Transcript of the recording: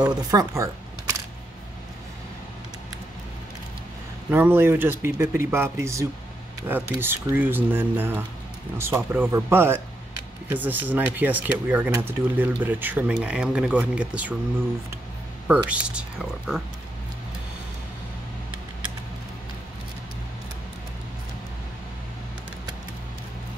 The front part. Normally it would just be bippity boppity zoop at these screws and then swap it over, but because this is an IPS kit, we are going to have to do a little bit of trimming. I am going to go ahead and get this removed first, however.